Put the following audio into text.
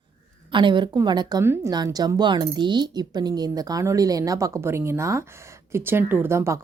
அனைவருக்கும் வணக்கம். நான் ஜம்பு ஆனந்தி. இப்போ நீங்கள் இந்த காணொலியில் என்ன பார்க்க போகிறீங்கன்னா, கிச்சன் டூர் தான் பார்க்க.